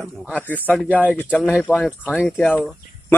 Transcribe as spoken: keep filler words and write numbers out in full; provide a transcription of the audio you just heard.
आती सड़ जाएगी, चल नहीं पाए तो खाएंगे क्या वो।